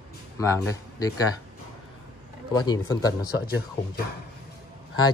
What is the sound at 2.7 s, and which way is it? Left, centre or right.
Speech, centre.